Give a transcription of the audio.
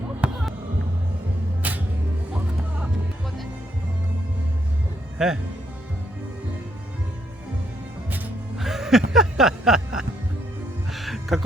해. 갖고.